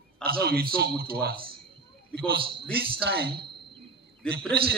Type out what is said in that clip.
Has not been so good to us because this time the president.